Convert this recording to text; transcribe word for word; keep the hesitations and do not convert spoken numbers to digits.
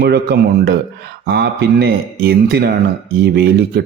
മുഴക്കമുണ്ട്. ആ പിന്നെ എന്തിനാണ് ഈ വേലിക്കെട്ട്?